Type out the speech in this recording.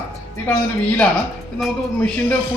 ഈ കാണുന്നൊരു വീലാണ്. ഇത് നമുക്ക് മെഷീന്റെ ഫുൾ.